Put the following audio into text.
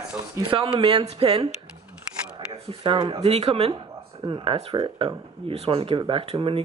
You found the man's pen. You found. Did he come in and ask for it? Oh, you just want to give it back to him when he